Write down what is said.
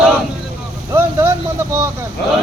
Down down Monda Prabhakar.